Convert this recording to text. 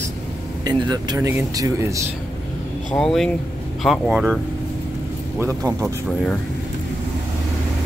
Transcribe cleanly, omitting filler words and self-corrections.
Ended up turning into is hauling hot water with a pump up sprayer.